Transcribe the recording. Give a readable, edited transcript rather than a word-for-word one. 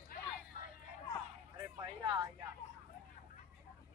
అరే పైరా అయ్యా.